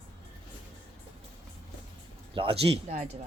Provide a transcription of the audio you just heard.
Laci. Lacivert.